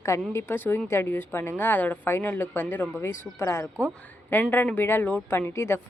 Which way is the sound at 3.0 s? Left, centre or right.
Left.